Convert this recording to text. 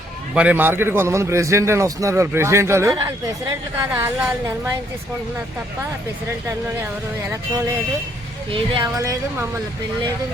మరి మార్కెట్ కొంతమంది ప్రెసిడెంట్ అని వస్తున్నారు, వాళ్ళు ప్రెసిడెంట్ వాళ్ళు. వాళ్ళు ప్రెసిడెంట్లు కాదు, వాళ్ళు వాళ్ళు నిర్ణయం తీసుకుంటున్నారు తప్ప ప్రెసిడెంట్ అన్న ఎవరు ఎలక్షన్ లేదు, ఏది అవ్వలేదు, మమ్మల్ని పెళ్ళలేదు.